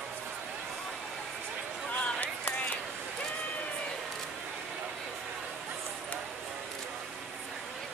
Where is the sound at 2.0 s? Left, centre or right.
Left.